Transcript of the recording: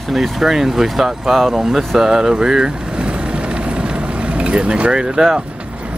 And these screenings we stockpiled on this side over here and getting it graded out.